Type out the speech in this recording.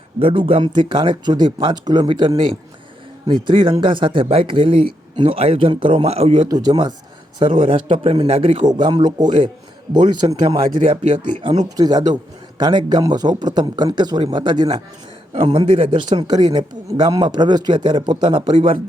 ગડુ ગામથી કાણેક સુધી 5 કિલોમીટરની ત્રિરંગા સાથે બાઇક રેલીનું આયોજન કરવામાં આવ્યું હતું, જેમાં સર્વ રાષ્ટ્રપ્રેમી નાગરિકો, ગામ લોકોએ બહોળી સંખ્યામાં હાજરી આપી હતી. અનુપસિંહ જાદવ કાણેક ગામમાં સૌપ્રથમ કનકેશ્વરી માતાજીના મંદિરે દર્શન કરીને ગામમાં પ્રવેશ્યા ત્યારે પોતાના પરિવાર.